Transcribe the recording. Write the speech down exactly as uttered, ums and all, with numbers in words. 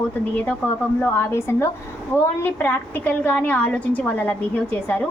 పోతుంది. ఏదో కోపంలో, ఆవేశంలో, ఓన్లీ ప్రాక్టికల్గానే ఆలోచించి వాళ్ళు అలా బిహేవ్ చేశారు.